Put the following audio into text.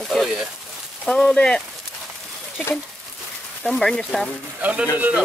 Oh yeah. Hold it. Chicken. Don't burn yourself. Oh, no, no, no, no.